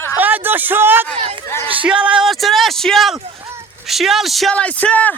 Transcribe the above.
ওই দর্শক, শিয়াল আয় হচ্ছে রে, শিয়াল শিয়াল শিয়াল আইছে।